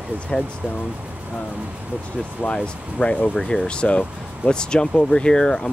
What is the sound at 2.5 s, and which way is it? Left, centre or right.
Speech, left.